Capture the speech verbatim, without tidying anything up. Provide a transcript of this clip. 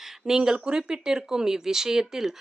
நீங்கள் குறிப்பிட்டிருக்கும் இவ்விஷயத்தில்.